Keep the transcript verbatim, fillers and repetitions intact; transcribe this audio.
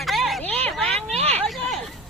นี่วางนี่